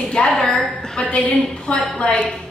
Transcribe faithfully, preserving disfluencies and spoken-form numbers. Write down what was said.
Together, but they didn't put like.